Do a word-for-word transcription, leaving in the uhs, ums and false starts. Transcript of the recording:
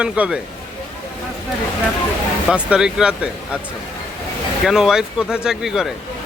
কবে? পাঁচ তারিখ রাতে। আচ্ছা, কেন ওয়াইফ কোথায় চাকরি করে?